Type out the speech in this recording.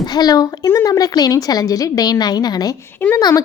Hello, ഇന്ന് നമ്മുടെ cleaning ചലഞ്ചിൽ day 9 ആണ്. ഇന്ന് നമുക്ക്